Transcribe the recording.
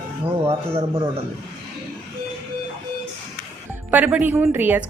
हो, आता जरा बरं वाटायला. परभणीहून रियाज.